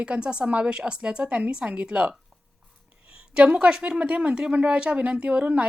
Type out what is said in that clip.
नागरिकांचा समावेश असल्याचं त्यांनी सांगितलं. जम्मू काश्मीरमध्ये मंत्रिमंडळाच्या विनंतीवरून.